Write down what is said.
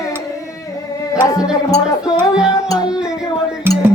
ಕಸದಾಗ ಮುಡಸುವೆ ಮಲ್ಲಿಗೆ ಒಡಗಿ.